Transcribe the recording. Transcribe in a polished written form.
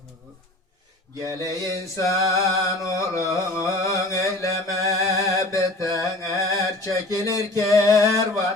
Gele insan olun eyleme beter, çekilir kervan.